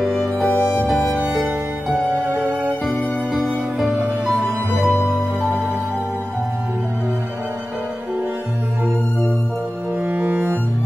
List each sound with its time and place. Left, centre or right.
0.0 s music: centre
2.2 s music: right
3.4 s music: centre
10.0 s music: right